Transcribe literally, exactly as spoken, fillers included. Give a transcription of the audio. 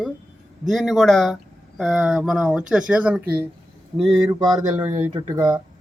దీన్ని కూడా ఆ, మనం వచ్చే సీజన్కి నీరు పారుదల అయ్యేటట్టుగా.